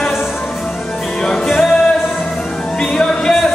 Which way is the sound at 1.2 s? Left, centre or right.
Centre.